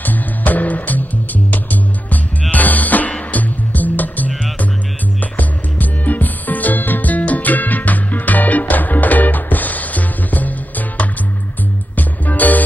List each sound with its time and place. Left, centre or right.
0.0 s music: left
2.5 s music: left
11.9 s music: left